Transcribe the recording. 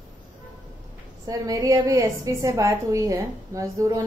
Sir, मेरी अभी SP से बात हुई है। मजदूरों।